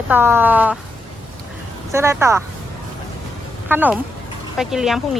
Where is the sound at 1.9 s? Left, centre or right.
Centre.